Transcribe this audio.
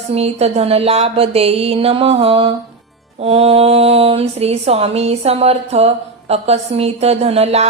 धनलाभ देई नमः. ओम श्री स्वामी समर्थ अकस्मित धनलाभ.